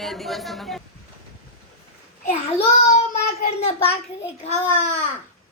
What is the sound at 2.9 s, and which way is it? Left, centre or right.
Child singing, left.